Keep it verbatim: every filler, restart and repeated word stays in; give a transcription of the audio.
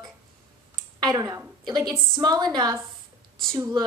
I don't know, like it's small enough to look.